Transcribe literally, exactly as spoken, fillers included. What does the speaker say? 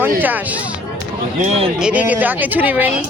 পঞ্চাশ। এদিকে যা কিছু নেবেন।